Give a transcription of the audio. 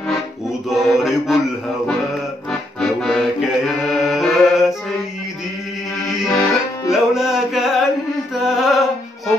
أضارب الهوى لولاك يا سيدي، لولاك أنت.